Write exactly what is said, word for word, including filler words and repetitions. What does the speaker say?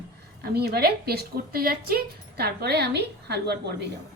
আমি এবারে পেস্ট করতে যাচ্ছি, তারপরে আমি হালুয়ার পর্বে যাব।